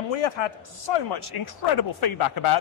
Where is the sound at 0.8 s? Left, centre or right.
Left.